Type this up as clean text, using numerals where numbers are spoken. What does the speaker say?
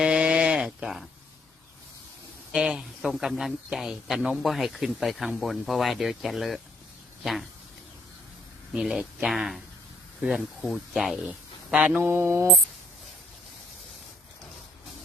จ้ะ ส่งกำลังใจ แต่นมบ่ให้ขึ้นไปข้างบน เพราะว่าเดี๋ยวจะเลอะจ้ะ นี่แหละจ้า เพื่อนคู่ใจ ตาหนู